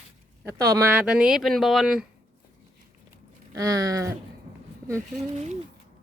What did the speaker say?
แล้วต่อมาตอนนี้เป็นบอล